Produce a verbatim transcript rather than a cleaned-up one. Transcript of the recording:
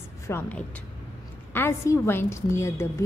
From it. As he went near the